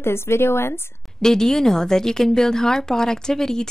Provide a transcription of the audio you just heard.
This video ends. Did you know that you can build high productivity?